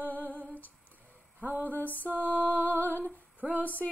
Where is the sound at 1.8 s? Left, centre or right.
Left.